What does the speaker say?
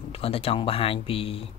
គ្រាន់តែចង់បង្ហាញពី